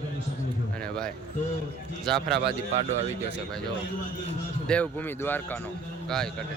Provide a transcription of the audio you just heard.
અને ભાઈ, જાફરાબાદી પાડો આવી ગયો છે ભાઈ. જો, દેવભૂમિ દ્વારકાનો, કાંઈ ઘટે.